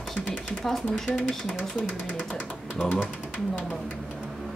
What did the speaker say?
He did. He passed motion. He also urinated. Normal? Normal.